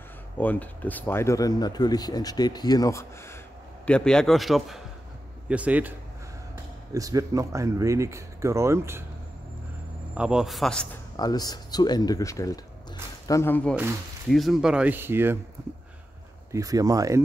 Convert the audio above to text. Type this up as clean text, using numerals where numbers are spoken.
Und des Weiteren natürlich entsteht hier noch der Bergershop. Ihr seht, es wird noch ein wenig geräumt, aber fast alles zu Ende gestellt. Dann haben wir in diesem Bereich hier die Firma N.